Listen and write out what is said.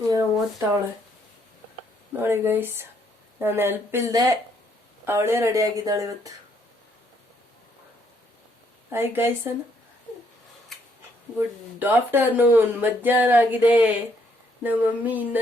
ಏನೋ ಓದ್ತಾವಳೆ ನೋಡಿ ಗೈಸ್. ನಾನು ಹೆಲ್ಪ್ ಇಲ್ಲದೆ ಅವಳೇ ರೆಡಿ ಆಗಿದ್ದಾಳೆ ಇವತ್ತು. ಹಾಯ್ ಗೈಸ್ ಅನ್ನ. ಗುಡ್ ಆಫ್ಟರ್ನೂನ್, ಮಧ್ಯಾಹ್ನ ಆಗಿದೆ. ನಮ್ಮ ಮಮ್ಮಿ ಇನ್ನ.